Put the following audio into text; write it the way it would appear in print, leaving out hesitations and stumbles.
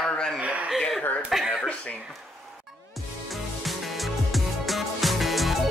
Cameraman get heard but never seen.